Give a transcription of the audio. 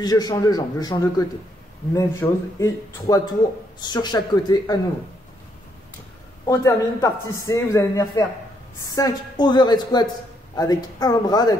Puis je change de jambe, je change de côté. Même chose, et 3 tours sur chaque côté à nouveau. On termine partie C, vous allez venir faire 5 overhead squats avec un bras.